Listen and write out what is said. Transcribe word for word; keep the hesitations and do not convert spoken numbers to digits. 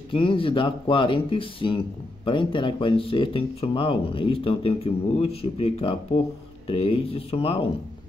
quinze dá quarenta e cinco. Para inteirar quarenta e seis, tem que somar um, né? Então, eu tenho que multiplicar por três e somar um.